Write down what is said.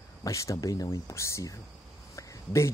Mas também não é impossível. Desde